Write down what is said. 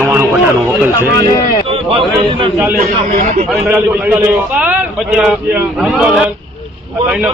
99 કટાનું વકલ છે. 40, 45, 50, 55.